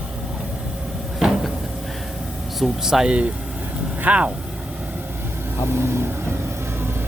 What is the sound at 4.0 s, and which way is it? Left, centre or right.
Speech, right.